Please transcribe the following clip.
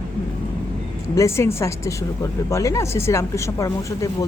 Blessings আসতে শুরু করবে। বলে না, শ্রী শ্রী রামকৃষ্ণ পরমহংসদেব।